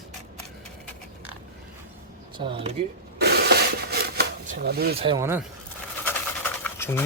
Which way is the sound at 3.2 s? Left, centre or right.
Right.